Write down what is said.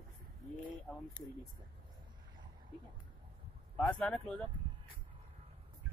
ये अब हम इसको रिलीज करते हैं, ठीक है। पास लाना क्लोजअप।